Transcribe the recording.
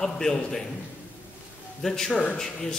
A building. The church is